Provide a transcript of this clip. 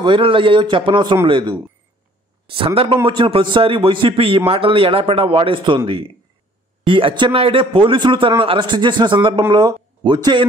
Viral అయ్యాయో చెప్పనవసరం లేదు. సందర్భం వచ్చిన ప్రతిసారి వైసీపీ ఈ మాటల్ని ఎడాపెడా వాడేస్తోంది. ఈ అచ్చెన్నాయుడే పోలీసులు తనను అరెస్టు చేసిన సందర్భంలో వచ్చే